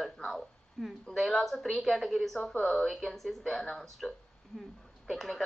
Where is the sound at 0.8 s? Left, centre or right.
Centre.